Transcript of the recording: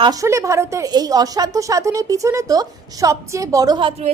আসলে ভারতের এই অসাধ্য সাধনের পিছনে তো সবচেয়ে বড় হাত রয়েছে।